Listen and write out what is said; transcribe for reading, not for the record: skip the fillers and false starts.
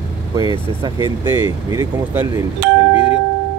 Pues esa gente, miren cómo está el vidrio.